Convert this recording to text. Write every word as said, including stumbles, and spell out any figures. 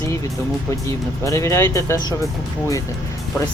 І тому подібне. Перевіряйте те, що ви купуєте.